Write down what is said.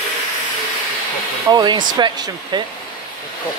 Oh, the inspection pit.